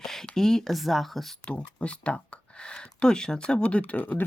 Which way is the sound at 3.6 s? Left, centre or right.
Left.